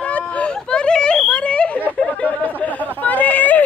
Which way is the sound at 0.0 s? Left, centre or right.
Left.